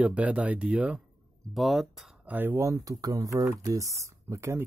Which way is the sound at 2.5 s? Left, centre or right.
Right.